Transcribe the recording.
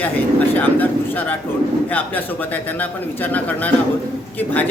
आहेत असे आमदार तुषार राठोड हे आपल्यासोबत आहे. त्यांना आपण विचारणा करणार आहोत की भाजप.